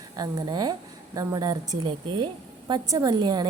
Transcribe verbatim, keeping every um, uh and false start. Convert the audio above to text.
അങ്ങനെ നമ്മുടെ ഇറച്ചിയിലേക്ക് പച്ചമല്ലിയാണ്.